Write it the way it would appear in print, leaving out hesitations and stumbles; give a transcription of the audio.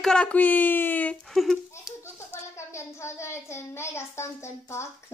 Eccola qui! Ecco tutto quello che ambientato del Mega Stamp Pack.